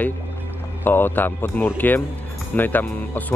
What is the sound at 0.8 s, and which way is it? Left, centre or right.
Speech, left.